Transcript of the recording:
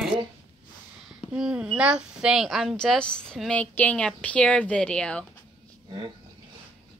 Nothing. I'm just making a pure video.